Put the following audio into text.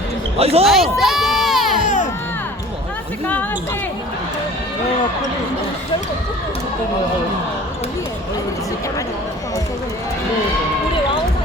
나이스! 나이스! 하나씩 가, 하나씩. 우리 와우.